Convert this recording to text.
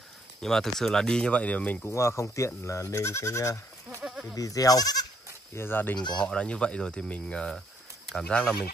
Nhưng mà thực sự là đi như vậy thì mình cũng không tiện là lên cái video. Cái gia đình của họ đã như vậy rồi thì mình cảm giác là mình.